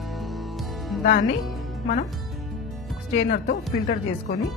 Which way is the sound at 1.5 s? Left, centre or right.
Centre.